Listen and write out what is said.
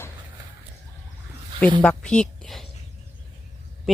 เป็นบักพริก